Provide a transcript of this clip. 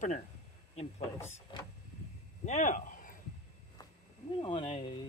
In place. Now, we don't want to.